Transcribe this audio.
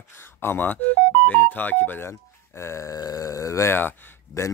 Ama beni takip eden veya benim